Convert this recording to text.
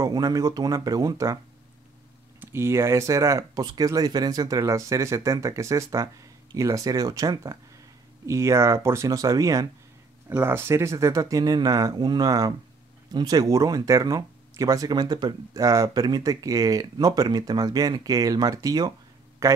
Un amigo tuvo una pregunta y esa era, pues, ¿qué es la diferencia entre la serie 70, que es esta, y la serie 80? Y por si no sabían, la serie 70 tienen un seguro interno que básicamente permite que, no permite más bien, que el martillo.